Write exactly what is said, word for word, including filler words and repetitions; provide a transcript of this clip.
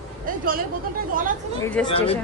এই জলের বোতলটা জল আছে না? এই যে স্টেশন।